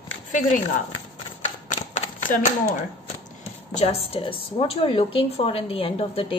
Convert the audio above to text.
Figuring out. Tell me more. Justice. What you're looking for in the end of the day.